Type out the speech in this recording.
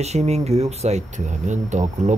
시민교육 사이트 하면 The